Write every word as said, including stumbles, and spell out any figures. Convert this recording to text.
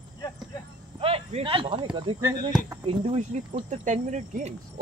Wait, Manik, are they going to like individually put the ten minute games?